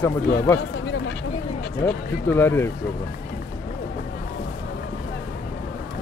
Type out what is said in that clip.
Bak. Hep Türk doları yapıyor.